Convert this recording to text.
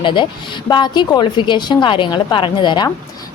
ബാക്കി ക്വാളിഫിക്കേഷൻ കാര്യങ്ങൾ പറഞ്ഞു തരാം.